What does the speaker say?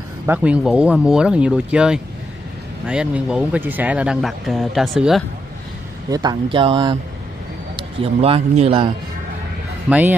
Bác Nguyên Vũ mua rất là nhiều đồ chơi. Nãy anh Nguyên Vũ cũng có chia sẻ là đang đặt trà sữa để tặng cho chị Hồng Loan cũng như là mấy.